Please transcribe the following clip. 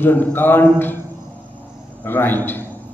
Can't write.